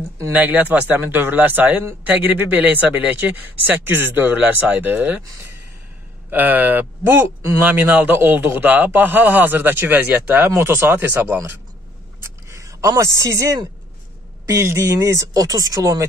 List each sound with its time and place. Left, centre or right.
0.3 s a man's voice: right
6.3 s a man's voice: right
10.5 s speech: right
12.2 s a sound: right
13.2 s speech: right